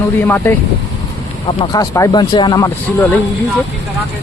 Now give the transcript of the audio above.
નુરી માટે. આપનો ખાસ ભાઈબંધ છે, આના માટે શીલો લઈ લીધી છે.